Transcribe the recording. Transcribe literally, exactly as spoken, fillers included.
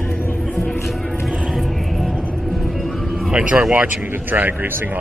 I enjoy watching the drag racing.